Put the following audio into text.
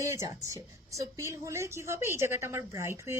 যাচ্ছে। সো পিল হলে কি হবে, এই জায়গাটা আমার ব্রাইট হয়ে।